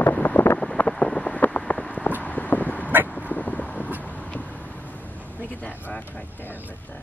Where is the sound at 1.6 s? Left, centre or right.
Left.